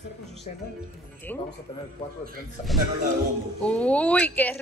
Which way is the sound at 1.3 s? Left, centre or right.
Centre.